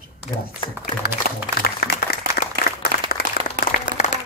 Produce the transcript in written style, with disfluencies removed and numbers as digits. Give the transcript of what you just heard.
Grazie per la vostra attenzione.